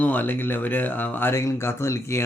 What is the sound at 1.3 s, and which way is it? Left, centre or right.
Speech, left.